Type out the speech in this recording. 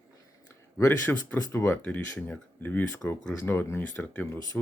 Вирішив спростувати рішення Львівського окружного адміністративного суду.